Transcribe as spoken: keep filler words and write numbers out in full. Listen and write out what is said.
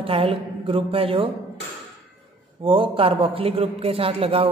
Methyl group है जो वो कार्बोक्सिलिक ग्रुप के साथ लगा।